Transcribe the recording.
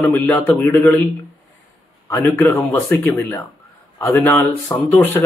ഇല്ലാത്ത വീടുകളിൽ അനുഗ്രഹം വസിക്കുന്നില്ല. അതിനാൽ സന്തോഷ.